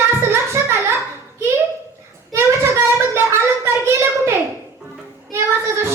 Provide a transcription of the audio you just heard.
असं लक्षात आलं की देवाच्या गळ्यामधले अलंकार गेले कुठे? देवाचा जो